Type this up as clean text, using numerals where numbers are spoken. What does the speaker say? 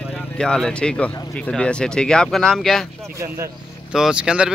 क्या हाल है? ठीक हो? तबीयत से ठीक है। आपका नाम क्या है? सिकंदर। तो सिकंदर।